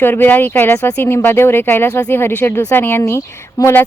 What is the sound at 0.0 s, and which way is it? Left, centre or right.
A woman's voice, left.